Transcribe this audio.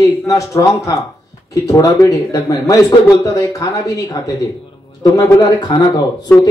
इतना स्ट्रांग था कि थोड़ा भी डगमगाए। मैं इसको बोलता था, ये खाना भी नहीं खाते थे, तो मैं बोला अरे खाना खाओ, सोते।